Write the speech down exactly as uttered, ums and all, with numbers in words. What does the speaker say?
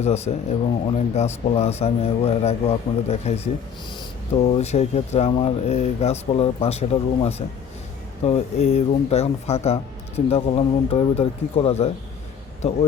আছে এবং অনেক গাছপালা আছে, আমি এর আগেও আপনাদের দেখাইছি। তো সেই ক্ষেত্রে আমার এই গাছপালার পাশে একটা রুম আছে, তো এই রুমটা এখন ফাঁকা। চিন্তা করলাম রুমটার ভিতরে কি করা যায়। তো ওই।